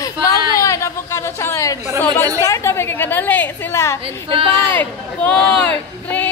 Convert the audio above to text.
Mango and avocado challenge. So mag-start na may kagadali sila. In 5, 4, 3,